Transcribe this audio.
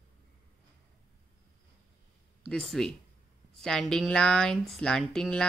This way. Standing line, slanting line.